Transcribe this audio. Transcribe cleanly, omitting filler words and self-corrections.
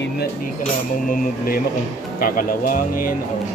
Hindi ka na mamumblema kung kakalawangin o.